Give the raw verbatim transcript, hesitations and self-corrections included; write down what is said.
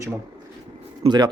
Заряд.